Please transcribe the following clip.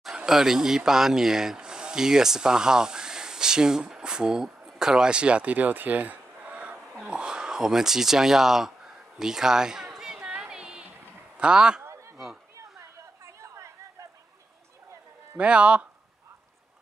2018年1月18号，幸福克罗埃西亚第六天，我们即将要离开。啊？嗯，没有。